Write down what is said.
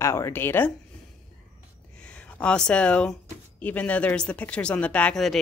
our data. Also, even though there's the pictures on the back of the